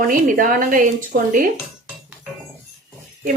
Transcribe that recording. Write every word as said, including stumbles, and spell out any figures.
నిదానంగా వేయించుకోండి.